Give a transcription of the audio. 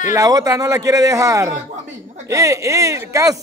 Y la otra no la quiere dejar. Y casi.